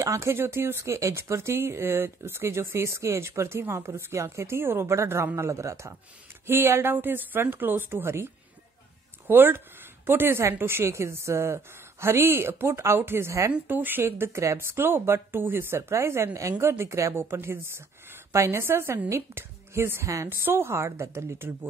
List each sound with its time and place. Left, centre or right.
0.0 s speech: right
9.3 s speech: right
13.7 s speech: right
14.7 s speech: right
20.2 s speech: right